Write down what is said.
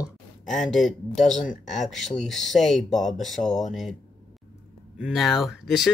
And it doesn't actually say Barbasol on it. Now, this